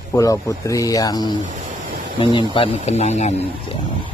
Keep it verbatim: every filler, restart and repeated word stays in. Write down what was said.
Pulau Putri yang menyimpan kenangan.